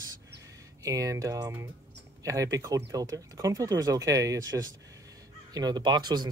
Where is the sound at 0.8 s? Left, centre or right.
Centre.